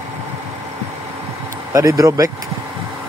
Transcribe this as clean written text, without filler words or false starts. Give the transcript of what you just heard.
Tady drobek.